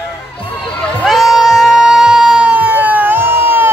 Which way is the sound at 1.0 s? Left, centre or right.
Centre.